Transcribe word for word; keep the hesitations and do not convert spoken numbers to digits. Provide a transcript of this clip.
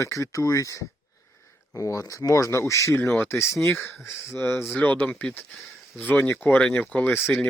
Квітують. От. Можна ущільнювати сніг з, з льодом під в зоні коренів, коли сильні.